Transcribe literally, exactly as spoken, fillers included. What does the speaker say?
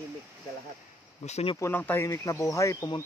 Sa lahat. Gusto nyo po ng tahimik na buhay, pumunta.